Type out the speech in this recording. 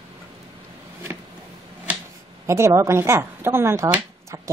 애들이 먹을 거니까 조금만 더 작게.